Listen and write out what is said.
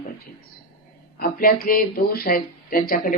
पाहिजे. आपल्यातले दोष आहेत त्यांच्याकडे.